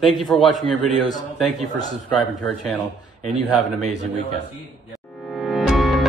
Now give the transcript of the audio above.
Thank you for watching our videos. Thank you for subscribing to our channel, and you have an amazing weekend.